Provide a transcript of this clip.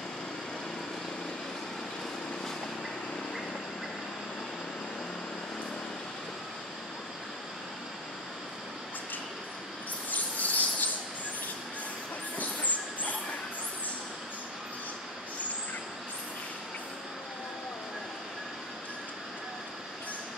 (no speech)